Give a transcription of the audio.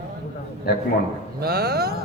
এক মন। না।